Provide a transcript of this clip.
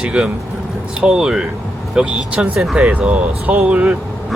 지금 서울 여기 이천센터에서 서울